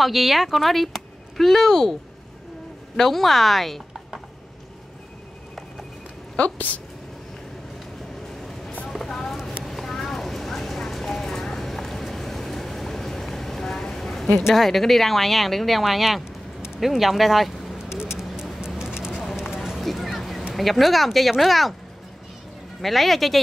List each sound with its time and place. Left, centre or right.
0.0 s speech: centre
3.0 s speech: centre
6.3 s a woman's voice: left
8.4 s vehicle: centre
8.9 s a sound: centre
9.7 s clip-clop: centre
14.5 s speech: centre
18.3 s a sound: centre
19.8 s a sound: centre
20.5 s speech: centre
22.8 s speech: centre